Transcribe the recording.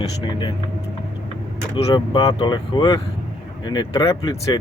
Сьогоднішній день. Дуже багато легкових, і вони треплються.